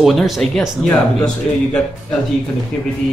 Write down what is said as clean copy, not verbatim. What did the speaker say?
Owners, I guess. No? Yeah, because you got LTE connectivity.